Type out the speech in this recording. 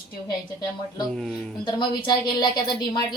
गोष्टी घ्यायच्या त्या म्हटलं. नंतर मग विचार केला की आता डीमार्टला.